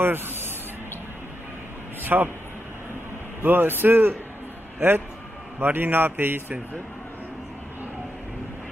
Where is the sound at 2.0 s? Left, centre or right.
Right.